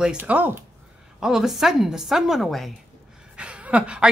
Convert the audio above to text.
Oh, all of a sudden the sun went away. Are